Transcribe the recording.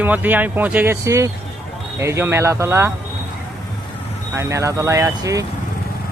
মধ্যেই আমি পৌঁছে গেছি। এই যে মেলাতলা, আমি মেলাতলায় আছি।